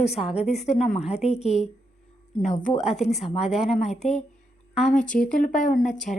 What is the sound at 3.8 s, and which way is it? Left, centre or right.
A woman's voice, left.